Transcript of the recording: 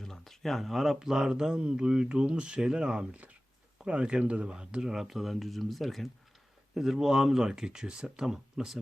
Yani Araplardan duyduğumuz şeyler amildir. Kur'an-ı Kerim'de de vardır. Araplardan duyduğumuz derken nedir? Bu amil olarak geçiyor. Tamam. Buna.